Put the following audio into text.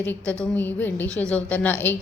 अतिरिक्त तुम्ही भेंडी शिजवताना एक